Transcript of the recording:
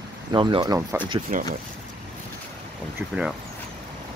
No, I'm not. No, I'm fucking tripping out, mate. I'm tripping out.